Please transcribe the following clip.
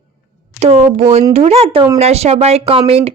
তো বন্ধুরা, তোমরা সবাই কমেন্ট।